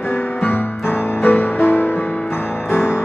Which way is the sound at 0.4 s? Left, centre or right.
Left.